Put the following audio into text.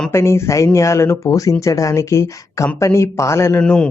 Company సైన్యాలను పోషించడానికి, company పాలనను.